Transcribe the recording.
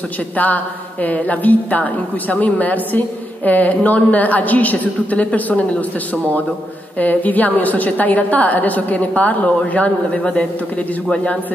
Società, la vita in cui siamo immersi, non agisce su tutte le persone nello stesso modo. Viviamo in società, in realtà adesso che ne parlo, Jean l'aveva detto che le disuguaglianze